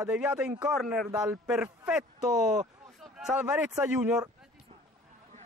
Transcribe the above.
Deviato in corner dal perfetto Salvarezza Junior.